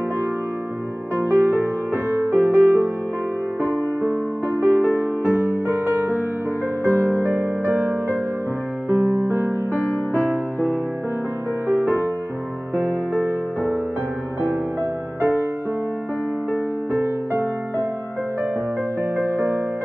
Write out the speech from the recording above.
(no speech)